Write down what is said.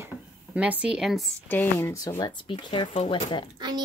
Messy and stained, so let's be careful with it.